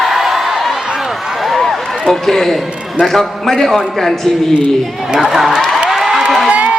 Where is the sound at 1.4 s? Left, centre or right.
Centre.